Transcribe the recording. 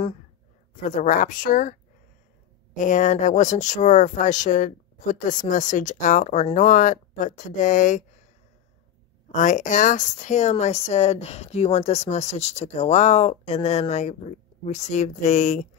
For the rapture, and I wasn't sure if I should put this message out or not, but today I asked him, I said, do you want this message to go out? And then I received the